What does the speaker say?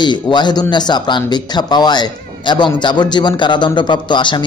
ওয়াহেদুন্নেসা প্রাণ ভিক্ষা পাওয়ায় এবং যাবজ্জীবন কারাদণ্ডপ্রাপ্ত আসামি।